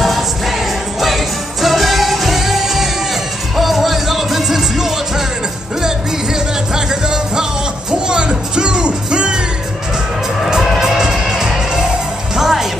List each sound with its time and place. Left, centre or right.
0.0 s music: centre
10.4 s music: centre